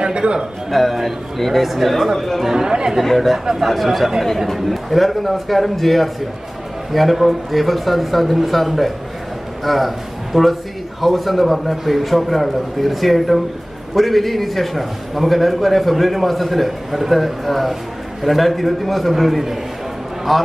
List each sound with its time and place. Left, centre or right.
0.0 s a man's voice: right
0.7 s a man's voice: centre
2.5 s speech: centre
3.0 s a man's voice: centre